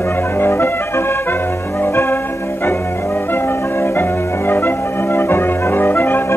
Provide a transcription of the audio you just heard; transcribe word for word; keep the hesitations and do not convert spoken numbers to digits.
(no speech)